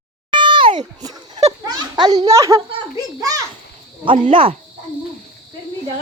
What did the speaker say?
Ay! Allah! Allah!